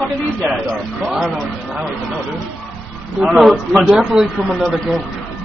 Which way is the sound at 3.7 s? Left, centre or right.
Centre.